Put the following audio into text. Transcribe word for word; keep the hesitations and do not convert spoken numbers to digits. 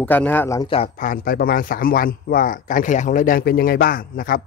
กันนะฮะหลังจากผ่านไปประมาณ สาม วันว่าการขยายของไรแดงเป็นยังไงบ้างนะครับ